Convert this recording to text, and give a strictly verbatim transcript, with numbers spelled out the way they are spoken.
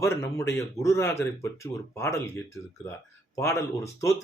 அவர் நம்முடைய குருராஜரை பற்றி ஒரு பாடல் இயற்றிருக்கிறார். பாடல் ஒரு ஸ்தோத்திர.